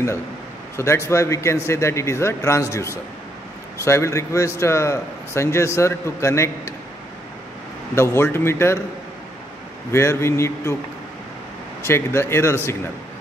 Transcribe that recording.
So that's why we can say that it is a transducer. So I will request Sanjay sir to connect the voltmeter where we need to check the error signal.